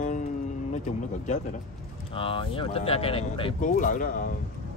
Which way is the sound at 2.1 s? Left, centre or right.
Centre.